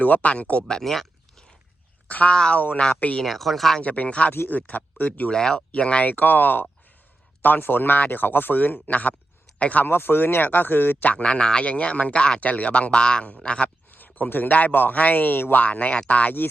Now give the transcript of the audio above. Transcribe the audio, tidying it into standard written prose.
รือว่าปั่นกบแบบเนี้ย ข้าวนาปีเนี่ยค่อนข้างจะเป็นข้าวที่อึดครับอึดอยู่แล้ว ยังไงก็ ตอนฝนมาเดี๋ยวเขาก็ฟื้นนะครับไอ้คำว่าฟื้นเนี่ยก็คือจากหนาๆอย่างเงี้ยมันก็อาจจะเหลือบางๆนะครับ ผมถึงได้บอกให้หว่านในอัตรา